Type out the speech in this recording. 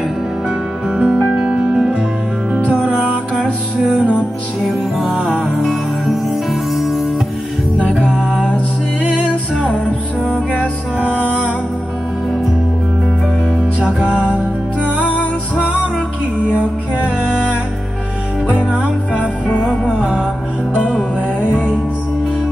돌아갈 순 없지만 날 가진 서랍 속에서 차가웠던 서로를 기억해. When I'm far from home, always.